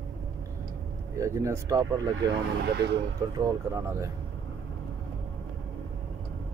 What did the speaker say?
یا جنہیں سٹاپر لڳے ہوندن گݙی کوں کنٹرول کرݨ والے۔